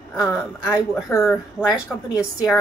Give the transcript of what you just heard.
Her lash company is Sierra.